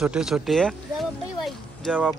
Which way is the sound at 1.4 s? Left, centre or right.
Centre.